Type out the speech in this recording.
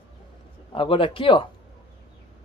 Agora aqui, ó.